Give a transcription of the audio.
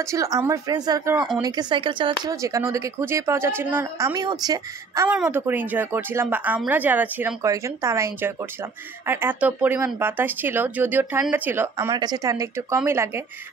ছিল। আমার friend circle অনেকে সাইকেল চালাচ্ছিল, যেখানে ওদেরকে খুঁজেই পাওয়া যাচ্ছিল না। আর আমি হচ্ছে আমার মতো করে এনজয় করছিলাম, বা আমরা যারা ছিলাম কয়েকজন তারা এনজয় করছিলাম। আর এত পরিমাণ বাতাস ছিল, যদিও ঠান্ডা ছিল, আমার কাছে ঠান্ডা একটু কমই লাগে।